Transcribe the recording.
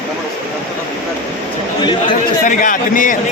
Sir, ಈಗ ಅಥಣಿ.